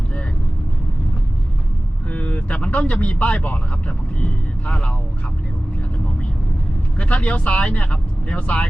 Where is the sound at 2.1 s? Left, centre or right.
Left.